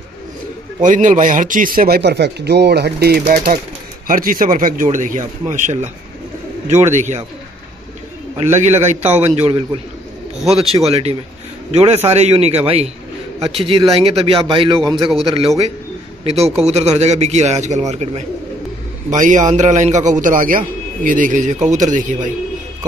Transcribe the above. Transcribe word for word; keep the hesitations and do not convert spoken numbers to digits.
Original भाई, हर चीज़ से भाई परफेक्ट, जोड़ हड्डी बैठक हर चीज़ से परफेक्ट जोड़ देखिए आप, माशाल्लाह जोड़ देखिए आप, और लगी लगा इतना बन जोड़, बिल्कुल बहुत अच्छी क्वालिटी में जोड़े सारे यूनिक है भाई। अच्छी चीज़ लाएंगे तभी आप भाई लोग हमसे कबूतर लोगे, नहीं तो कबूतर तो हर जगह बिक ही रहा है आजकल मार्केट में। भाई ये आंध्रा लाइन का कबूतर आ गया, ये देख लीजिए कबूतर देखिए भाई।